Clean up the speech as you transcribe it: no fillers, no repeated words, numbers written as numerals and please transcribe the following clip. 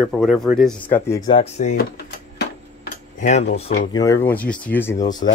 Or whatever it is, it's got the exact same handle, so you know everyone's used to using those, so